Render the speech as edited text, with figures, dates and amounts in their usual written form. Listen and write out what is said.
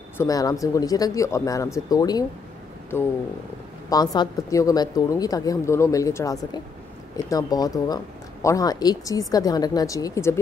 सो मैं आराम से उनको नीचे रख दी और मैं आराम से तोड़ी हूँ। तो 5-7 पत्तियों को मैं तोड़ूंगी ताकि हम दोनों मिलकर चढ़ा सकें, इतना बहुत होगा। और हाँ, एक चीज़ का ध्यान रखना चाहिए कि जब भी